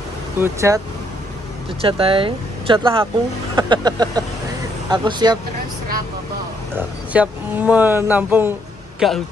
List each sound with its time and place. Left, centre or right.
0.4 s speech: centre
1.8 s speech: centre
7.1 s a man's voice: centre